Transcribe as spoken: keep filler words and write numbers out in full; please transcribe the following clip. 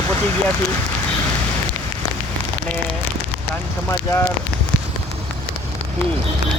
પહોંચી ગયા છીએ અને સાંજ સમાચારથી.